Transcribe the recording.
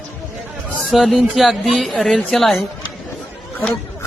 सहलींची अगदी रेलचेल आहे. खरं.